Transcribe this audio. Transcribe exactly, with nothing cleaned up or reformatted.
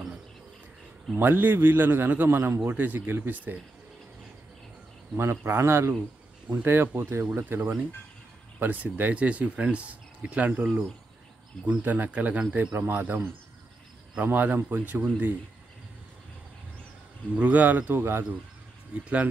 మళ్ళీ వీళ్ళను కనుక మనం ఓటేసి గెలిపిస్తే మన ప్రాణాలు ఉంటాయో పోతాయో కూడా తెలియని పరిస్థితి. దయచేసి ఫ్రెండ్స్, ఇట్లాంటి వాళ్ళు గుంట నక్కల కంటే ప్రమాదం, ప్రమాదం పొంచి ఉంది. మృగాలతో కాదు, ఇట్లాంటి.